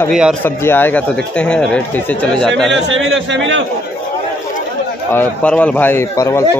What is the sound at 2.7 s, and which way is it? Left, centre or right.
Speech, right.